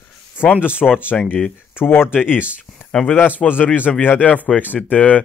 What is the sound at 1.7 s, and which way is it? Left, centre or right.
Speech, left.